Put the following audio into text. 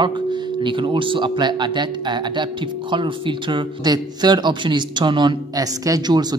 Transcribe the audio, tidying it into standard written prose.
And you can also apply adaptive color filter. The third option is turn on a schedule. So